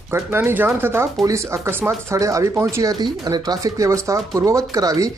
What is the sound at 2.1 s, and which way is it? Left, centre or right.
Speech, right.